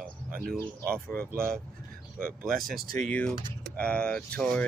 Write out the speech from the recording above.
A new offer of love. But blessings to you, Taurus.